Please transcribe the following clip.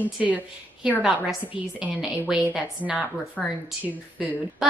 To hear about recipes in a way that's not referring to food.